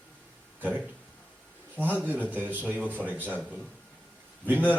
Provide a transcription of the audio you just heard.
Correct? So ಹಾಗಿರುತ್ತೆ. So ಇವಾಗ for example, winner.